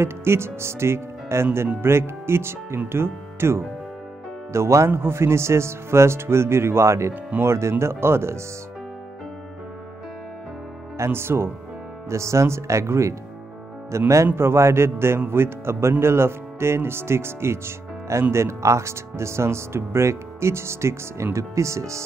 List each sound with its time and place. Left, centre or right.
0.0 s speech: right
4.5 s speech: right
11.0 s speech: right
12.1 s speech: right